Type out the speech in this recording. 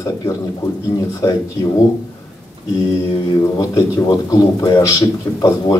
Сопернику инициативу, и вот эти вот глупые ошибки позволили.